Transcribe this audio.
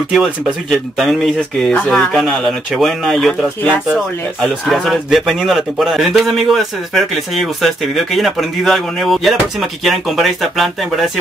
Cultivo del cempasúchil, también me dices que se dedican a la Nochebuena y otras plantas, a los girasoles, dependiendo de la temporada. Pues entonces, amigos, espero que les haya gustado este video, que hayan aprendido algo nuevo. Y a la próxima que quieran comprar esta planta, en verdad sí